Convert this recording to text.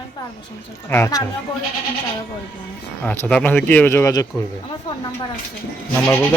আমি পারবো সংসার করতে। আচ্ছা। আমিও গরিব মানুষ, তাইও গরিব মানুষ। আচ্ছা, তো আপনার সাথে কীভাবে যোগাযোগ করবে? আমার ফোন নাম্বার আছে। নাম্বার বলতে?